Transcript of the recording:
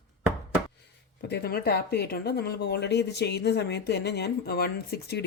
അപ്പോൾ നമ്മൾ ടാപ്പ് ചെയ്തിട്ടുണ്ട്. നമ്മളിപ്പോൾ ഓൾറെഡി ഇത് ചെയ്യുന്ന സമയത്ത് തന്നെ ഞാൻ 160.